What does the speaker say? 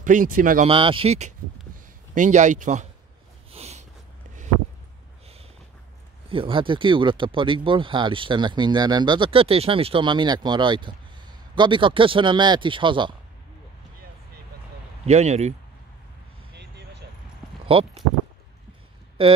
Princi meg a másik. Mindjárt itt van. Jó, hát ez kiugrott a palikból, hál' Istennek minden rendben. Az a kötés nem is tudom már minek van rajta. Gabika, köszönöm, mehet is haza. Gyönyörű. Hopp.